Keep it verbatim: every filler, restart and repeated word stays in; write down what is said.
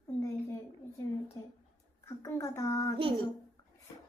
근데 이제 요즘 이제 가끔가다 네네. 계속.